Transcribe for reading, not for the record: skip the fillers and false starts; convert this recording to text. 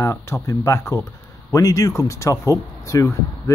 Topping back up. When you do come to top up through